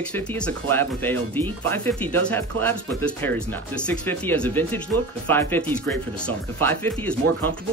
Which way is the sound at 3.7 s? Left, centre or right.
Centre.